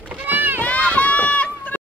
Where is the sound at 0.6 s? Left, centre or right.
Left.